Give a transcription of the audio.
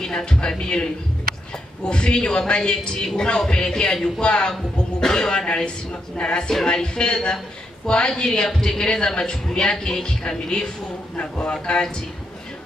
Inatukabili ufinyu wa bajeti unaopelekea jukwaa kupungukiwa na rasilimali fedha kwa ajili ya kutekeleza majukumu yake kikamilifu na kwa wakati.